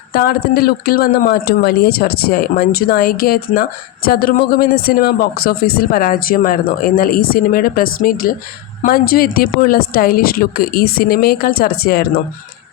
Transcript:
താരത്തിന്റെ ലുക്കിൽ വന്ന മാറ്റം വലിയ ചർച്ചയായി. മഞ്ജു നായികയായെത്തുന്ന ചതുർമുഖം എന്ന സിനിമ ബോക്സ് ഓഫീസിൽ പരാജയമായിരുന്നു. എന്നാൽ ഈ സിനിമയുടെ പ്രസ് മീറ്റിൽ മഞ്ജു എത്തിയപ്പോഴുള്ള സ്റ്റൈലിഷ് ലുക്ക് ഈ സിനിമയേക്കാൾ ചർച്ചയായിരുന്നു.